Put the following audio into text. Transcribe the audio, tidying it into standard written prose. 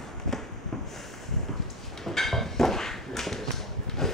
This one.